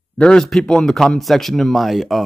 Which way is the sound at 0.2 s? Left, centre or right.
Centre.